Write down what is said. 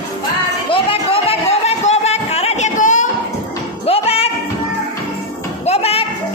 Go back, go back, go back, go back. Aradhya, go. Go back. Go back.